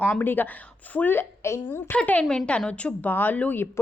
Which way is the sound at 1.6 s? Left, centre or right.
Left.